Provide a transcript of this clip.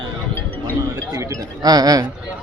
பணம் நடத்தி விட்டுட்டேன். ஆ ஆ.